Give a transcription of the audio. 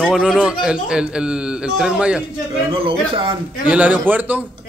No, el Tren Maya. Pero no lo usan. ¿Y el aeropuerto?